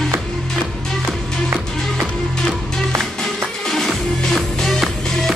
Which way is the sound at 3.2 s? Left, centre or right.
Centre.